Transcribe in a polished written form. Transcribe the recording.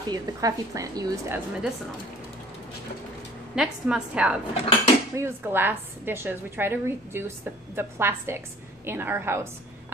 The coffee plant used as a medicinal. Next must-have, we use glass dishes. We try to reduce the plastics in our house.